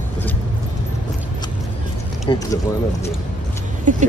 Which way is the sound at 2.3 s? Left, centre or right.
Centre.